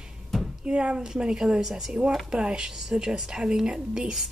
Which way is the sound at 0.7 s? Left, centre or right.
Centre.